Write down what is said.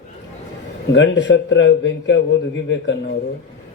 ಗಂಡ ಸತ್ರ ಬೆಂಕಿಯಾಗ ಹೋದ್ ಉಗಿಬೇಕನ್ನೋರು.